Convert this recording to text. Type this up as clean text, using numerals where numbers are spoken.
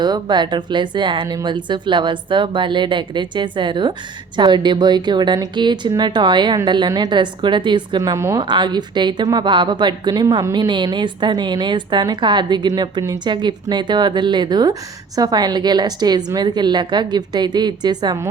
Butterflies, animals, ఫ్లవర్స్తో భలే decorate చేశారు. Birthday బాయ్కి ఇవ్వడానికి చిన్న టాయ్ అండ్ అలానే డ్రెస్ కూడా తీసుకున్నాము. ఆ గిఫ్ట్ అయితే మా పాప పట్టుకుని మమ్మీ నేనే ఇస్తా నేనే ఇస్తా అని కార్ దిగినప్పటి నుంచి ఆ గిఫ్ట్ని అయితే వదలలేదు. సో ఫైనల్గా ఇలా స్టేజ్ మీదకి వెళ్ళాక గిఫ్ట్ అయితే ఇచ్చేసాము.